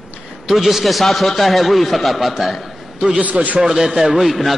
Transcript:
तो जिसके साथ होता है वही फतह पाता है, तू जिसको छोड़ देता है वही।